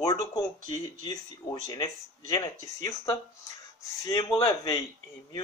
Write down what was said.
Acordo com o que disse o geneticista Simo LeVay em